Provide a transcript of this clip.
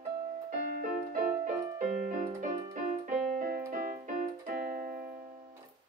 (no speech)